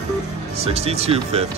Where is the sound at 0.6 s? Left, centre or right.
Centre.